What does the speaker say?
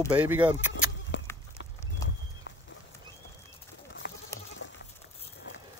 Baby, go.